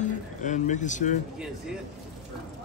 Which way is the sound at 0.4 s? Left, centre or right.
Left.